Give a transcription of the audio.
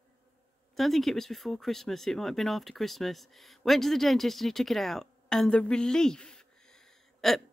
Don't think it was before Christmas. It might have been after Christmas. Went to the dentist and he took it out. And the relief at